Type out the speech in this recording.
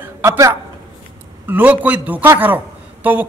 आपे लोग कोई धोखा करो तो वो।